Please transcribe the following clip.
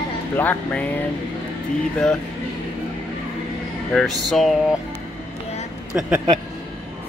Blockman, Viva. There's Saul. Yeah.